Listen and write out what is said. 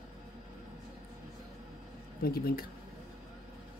Blinky blink.